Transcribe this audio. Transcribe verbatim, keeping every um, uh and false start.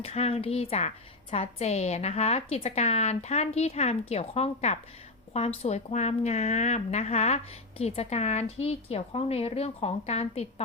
ข้างที่จะชัดเจนนะคะ กิจการท่านที่ทำเกี่ยวข้องกับความสวยความงามนะคะ กิจการที่เกี่ยวข้องในเรื่องของการติดต่อ